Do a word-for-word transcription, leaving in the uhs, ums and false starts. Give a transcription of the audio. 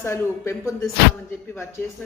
పెంపొందిస్తామని చెప్పి వారు చేసిన.